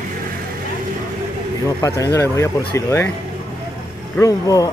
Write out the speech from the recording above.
Seguimos patrullando la memoria por Siloé, rumbo